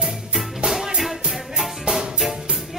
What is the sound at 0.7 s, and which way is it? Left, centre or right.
Music, centre.